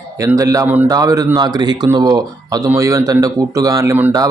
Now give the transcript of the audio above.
എന്തെല്ലാം ഉണ്ടാവരുതെന്ന് ആഗ്രഹിക്കുന്നുവോ അത് മുഴുവൻ തന്റെ കൂട്ടുകാരനിലും.